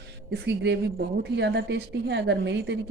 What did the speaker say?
इसकी ग्रेवी बहुत ही ज़्यादा टेस्टी है। अगर मेरी तरीके